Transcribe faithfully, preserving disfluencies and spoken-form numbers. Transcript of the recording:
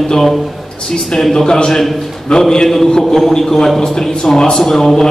Tento systém dokáže veľmi jednoducho komunikovať prostredníctvom hlasového ovládania.